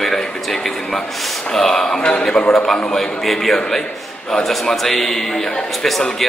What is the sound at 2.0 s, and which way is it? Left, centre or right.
Speech, left.